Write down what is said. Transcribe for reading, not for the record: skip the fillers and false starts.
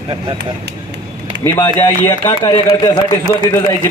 मी माझ्या एका कार्यकर्त्यासाठी सुद्धा तिथं जायची.